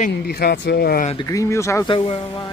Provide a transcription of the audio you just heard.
Die gaat de Greenwheels auto.